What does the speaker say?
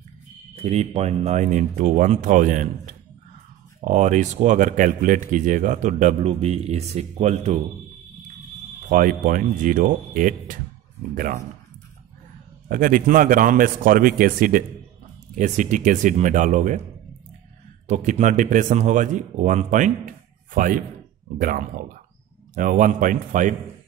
3.9 into 1000, और इसको अगर कैलकुलेट कीजिएगा तो WB is equal to 5.08 gram। अगर इतना ग्राम ascorbic acid acetic acid में डालोगे तो कितना डिप्रेशन होगा जी? 1.5 ग्राम होगा, 1.5।